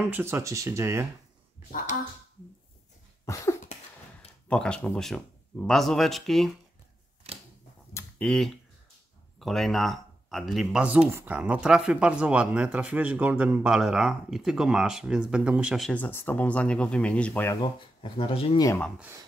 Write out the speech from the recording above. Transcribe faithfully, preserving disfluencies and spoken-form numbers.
Czy co ci się dzieje? A, a. Pokaż, Kubusiu. Bazóweczki i kolejna Adli bazówka. No trafy bardzo ładne. Trafiłeś Golden Ballera i ty go masz, więc będę musiał się za, z tobą za niego wymienić, bo ja go jak na razie nie mam.